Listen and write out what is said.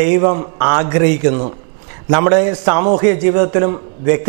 ദൈവം ആഗ്രഹിക്കുന്നു. നമ്മുടെ സാമൂഹിക ജീവിതത്തിലും വ്യക്തി